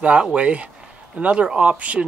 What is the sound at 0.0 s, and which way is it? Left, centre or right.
Speech, right.